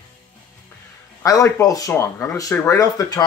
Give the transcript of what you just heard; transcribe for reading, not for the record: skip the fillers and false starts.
I like both songs. I'm going to say right off the top,